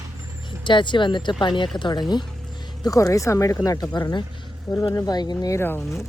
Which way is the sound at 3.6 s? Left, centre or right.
Left.